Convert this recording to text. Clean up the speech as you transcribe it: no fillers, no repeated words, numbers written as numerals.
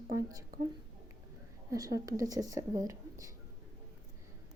Бантиком. На жаль, придеться це вирвати.